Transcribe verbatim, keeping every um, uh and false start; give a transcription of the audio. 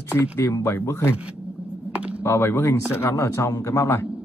Truy tìm bảy bức hình. Và bảy bức hình sẽ gắn ở trong cái map này.